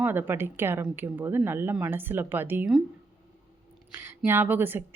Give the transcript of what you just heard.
அதை படிக்க ஆரம்பிக்கும்போது நல்ல மனசில் பதியும், ஞாபக சக்தி.